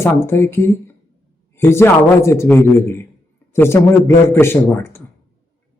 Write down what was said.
सांगताय की हे जे आवाज आहेत वेगवेगळे, त्याच्यामुळे ब्लड प्रेशर वाढतं.